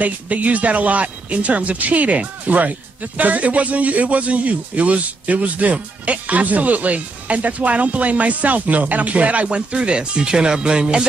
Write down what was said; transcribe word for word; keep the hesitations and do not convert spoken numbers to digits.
They, they use that a lot in terms of cheating. Right. The third it wasn't you. It wasn't you. It was it was them. It, It was him. Absolutely. And that's why I don't blame myself. And I'm No, you can't. glad I went through this. You cannot blame yourself. And